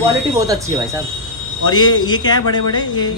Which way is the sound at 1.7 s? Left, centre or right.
Centre.